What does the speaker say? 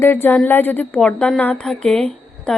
জানলায় যদি পর্দা না থাকে।